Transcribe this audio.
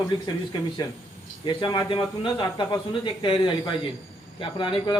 Public service commission याच्या माध्यमातूनच आतापासूनच एक तयारी झाली पाहिजे की आपण अनेक वेळा.